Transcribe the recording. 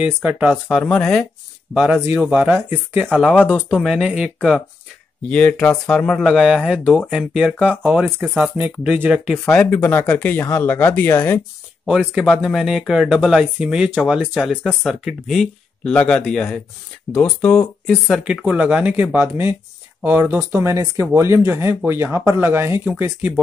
इसका ट्रांसफार्मर है 12012। इसके अलावा दोस्तों मैंने एक ये ट्रांसफार्मर लगाया है 2 एम्पियर का और इसके साथ में एक ब्रिज रेक्टिफायर भी बना करके यहाँ लगा दिया है। और इसके बाद में मैंने एक डबल आईसी में ये 4440 का सर्किट भी लगा दिया है। दोस्तों इस सर्किट को लगाने के बाद में और दोस्तों मैंने इसके वॉल्यूम जो है वो यहाँ पर लगाए हैं क्योंकि इसकी।